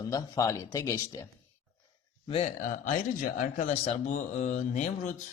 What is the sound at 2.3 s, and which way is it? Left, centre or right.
Speech, left.